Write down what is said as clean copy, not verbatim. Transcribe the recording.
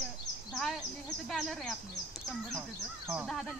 10 ह्याचं बॅलर आहे आपले 100 लिटरचं, 10-10.